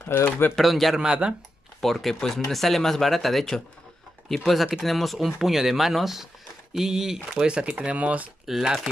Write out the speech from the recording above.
Perdón, ya armada, porque pues me sale más barata de hecho. Y pues aquí tenemos un puño de manos. Y pues aquí tenemos la figura.